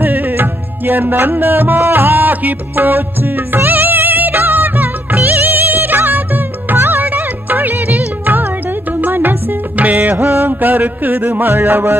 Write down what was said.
என்னென்னமோ ஆகி போச்சு. சேராத தீராத வாட குளிரில் வாடுது மனசு. மேகம் கருக்குது மழை.